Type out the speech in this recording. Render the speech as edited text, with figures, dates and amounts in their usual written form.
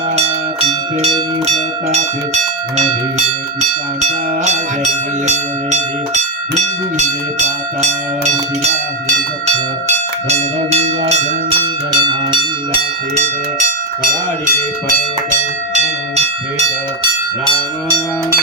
तुमचे निज तापे न भिवे कृतांता. जय देव जय देव. दुंदुभिले पाताळ उदिला शब्द दगदगिला धरणी धर्मानीला छेद कळाडिले पर्वत उद्गण उच्छेद. राम राम.